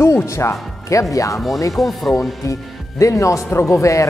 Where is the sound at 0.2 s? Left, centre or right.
Left.